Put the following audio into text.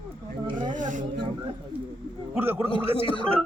கொடுங்க கொடுங்க கொடுங்க, சீக்கிரம் கொடுங்க.